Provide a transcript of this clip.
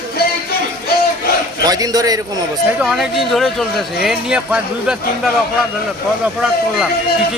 কয়দিন ধরে এরকম অবস্থা? এই তো অনেকদিন ধরে চলতেছে। এ নিয়ে দুইবার তিনবার অপরাধ হলো, পদ অপরাধ করলাম, কিছু।